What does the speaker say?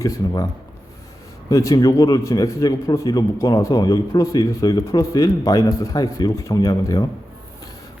이렇게 쓰는 거야. 근데 지금 요거를 지금 x제곱 플러스 1로 묶어놔서 여기 플러스 1에서 여기도 플러스 1 마이너스 4x 이렇게 정리하면 돼요.